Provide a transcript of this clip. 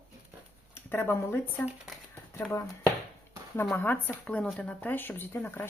Треба молитися, треба намагатися вплинути на те, щоб зійти на краще.